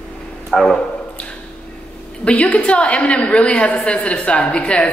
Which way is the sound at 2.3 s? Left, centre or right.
Left.